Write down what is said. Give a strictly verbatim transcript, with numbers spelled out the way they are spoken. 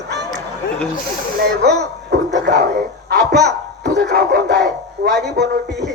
नाही भो. कोणतं गाव आहे? आपा. तुझं गाव कोणतं आहे? वाडी बनवटी.